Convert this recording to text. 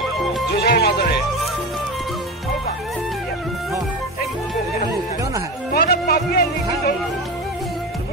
যুঁজৰ মাজেৰে।